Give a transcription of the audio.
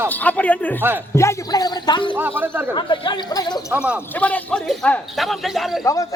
அப்படி என்று 7 பிள்ளைகளை படைத்தார்கள். படைத்தார்கள். அந்த 7 பிள்ளைகளும் ஆமாம். சிவனை கோரி தவம் செய்தார்கள். தவம்.